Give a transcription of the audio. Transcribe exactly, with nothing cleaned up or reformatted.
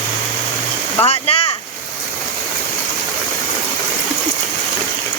Baha na!